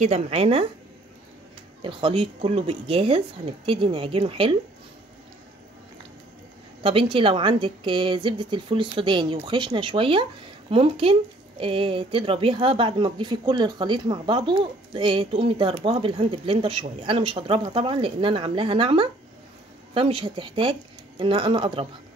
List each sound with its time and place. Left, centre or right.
0.0 s speech: right
1.8 s speech: right
6.8 s speech: right